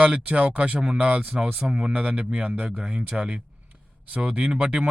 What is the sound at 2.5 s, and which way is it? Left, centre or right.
Speech, right.